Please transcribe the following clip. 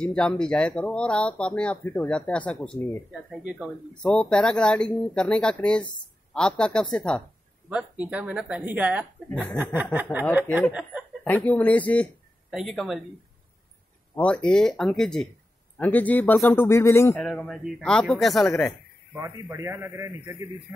Gym जाम भी जाया करो और आप अपने आप फिट हो जाते हैं, ऐसा कुछ नहीं है। Thank you Kamal ji. So paragliding करने का क्रेज आपका कब से था? बस 3-4 महीना पहले ही आया। Okay, thank you Manish ji. Thank you Kamal ji. और ये Ankit ji, Ankit ji welcome to Bir Billing. Hello Kamal ji, आपको कैसा लग रहा है? बहुत ही बढ़िया लग रहा है, नेचर के बीच में।